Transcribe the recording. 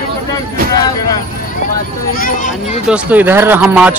finally दोस्तों इधर हम आ